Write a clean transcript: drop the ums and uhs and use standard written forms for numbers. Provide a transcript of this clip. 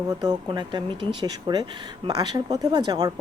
সম্ভবত কোনো একটা মিটিং শেষ করে আসার পথে বা যাওয়ার।